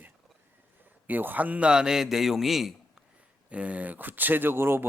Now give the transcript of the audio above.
이 환난의 내용이 구체적으로.